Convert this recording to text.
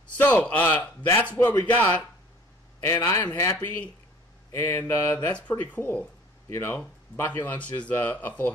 So, that's what we got, and I am happy, and that's pretty cool. You know, Baki Lunch is a full